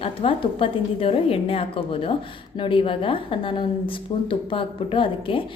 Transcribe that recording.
ಅಥವಾ ತುಪ್ಪ ತಿಂದಿದ್ದವರು ಎಣ್ಣೆ ಹಾಕ್ಕೋಬೋದು. ನೋಡಿ, ಇವಾಗ ನಾನೊಂದು ಸ್ಪೂನ್ ತುಪ್ಪ ಹಾಕ್ಬಿಟ್ಟು ಅದಕ್ಕೆ.